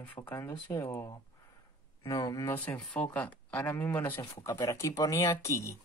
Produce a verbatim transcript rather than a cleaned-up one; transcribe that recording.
Enfocándose o... No, no se enfoca. Ahora mismo no se enfoca, pero aquí ponía Kiki.